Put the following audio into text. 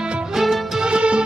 (no speech)